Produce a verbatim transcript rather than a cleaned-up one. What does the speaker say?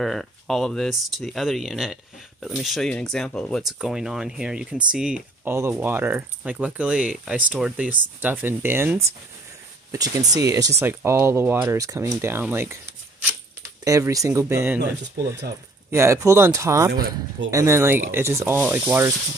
All of this to the other unit, but let me show you an example of what's going on here. You can see all the water. Like, luckily I stored this stuff in bins, but you can see it's just like all the water is coming down, like every single bin. No, no, it just pulled on top. Yeah, it pulled on top, And then, and then like it just all like water's.